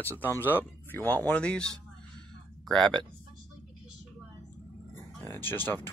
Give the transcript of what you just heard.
It's a thumbs up. If you want one of these, grab it. And it's just off.